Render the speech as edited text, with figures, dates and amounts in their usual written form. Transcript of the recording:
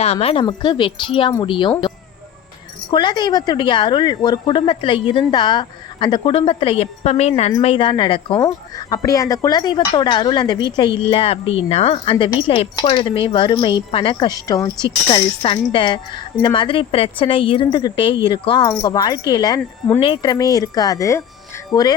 இல்லாமல் நமக்கு வெற்றியாக முடியும். குலதெய்வத்துடைய அருள் ஒரு குடும்பத்தில் இருந்தால் அந்த குடும்பத்தில் எப்பவுமே நன்மை தான் நடக்கும். அப்படி அந்த குலதெய்வத்தோட அருள் அந்த வீட்டில் இல்லை அப்படின்னா அந்த வீட்டில் எப்பொழுதுமே வறுமை, பண கஷ்டம், சிக்கல், சண்டை, இந்த மாதிரி பிரச்சனை இருந்துக்கிட்டே இருக்கும். அவங்க வாழ்க்கையில் முன்னேற்றமே இருக்காது. ஒரே.